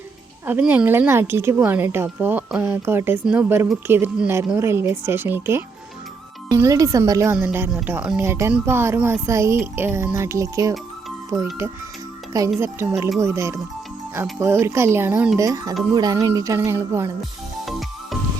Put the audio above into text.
അപ്പം ഞങ്ങൾ നാട്ടിലേക്ക് പോവാണ് കേട്ടോ. അപ്പോൾ ക്വാർട്ടേഴ്സിൽ നിന്ന് ഉബർ ബുക്ക് ചെയ്തിട്ടുണ്ടായിരുന്നു റെയിൽവേ സ്റ്റേഷനിലേക്ക്. ഞങ്ങൾ ഡിസംബറിൽ വന്നിട്ടുണ്ടായിരുന്നു കേട്ടോ. ഉണ്ണിയേട്ടൻ ഇപ്പോൾ 6 മാസമായി നാട്ടിലേക്ക് പോയിട്ട്, കഴിഞ്ഞ സെപ്റ്റംബറിൽ പോയതായിരുന്നു. അപ്പോൾ ഒരു കല്യാണമുണ്ട്, അതും കൂടാൻ വേണ്ടിയിട്ടാണ് ഞങ്ങൾ പോണത്.